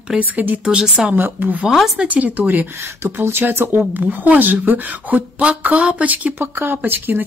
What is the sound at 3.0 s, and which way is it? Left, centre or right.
Speech, right.